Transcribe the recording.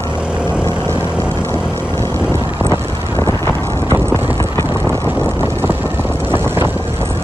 (no speech)